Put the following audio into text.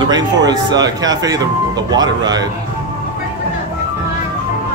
The Rainforest Cafe, the water ride.